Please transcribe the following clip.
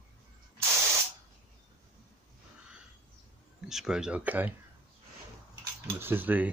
It sprays okay. This is the